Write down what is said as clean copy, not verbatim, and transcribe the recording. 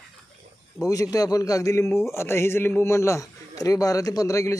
बघू शकतो आपण कागदी लिंबू. आता हे जर लिंबू म्हणला तर हे 12 ते 15 किलो.